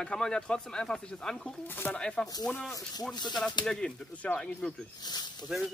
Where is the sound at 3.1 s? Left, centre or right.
Left.